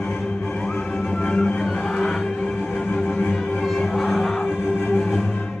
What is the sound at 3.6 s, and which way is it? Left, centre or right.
Music, centre.